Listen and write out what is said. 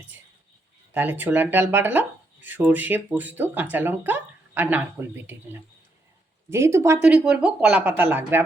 তাহলে ছোলার ডাল বাটলাম, সর্ষে, পোস্ত, কাঁচা লঙ্কা আর নারকোল বেটে নিলাম। যেহেতু পাতুরি করবো, কলা পাতা লাগবে।